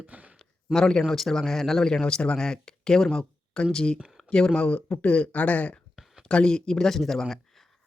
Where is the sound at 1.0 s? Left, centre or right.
Centre.